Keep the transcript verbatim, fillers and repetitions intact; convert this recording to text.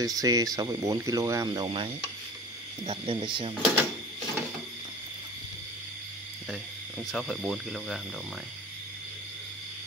xê sáu phẩy bốn ki lô gam đầu máy. Đặt lên để xem. Đây, cũng sáu phẩy bốn ki lô gam đầu máy.